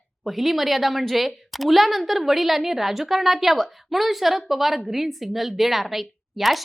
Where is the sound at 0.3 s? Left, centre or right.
Centre.